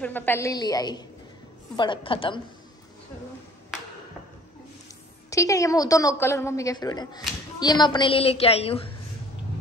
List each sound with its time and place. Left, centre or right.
0.0 s a woman's voice: centre
5.3 s a woman's voice: centre